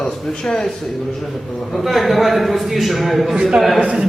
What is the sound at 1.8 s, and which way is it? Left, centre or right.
A man's voice, centre.